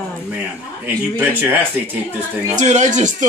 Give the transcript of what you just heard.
Man, and you bet your ass they taped this thing up. Dude, I just thought.